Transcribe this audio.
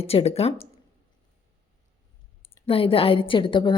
അരിച്ചെടുക്കാം. ഇത് അരിച്ചെടുത്തപ്പോൾ.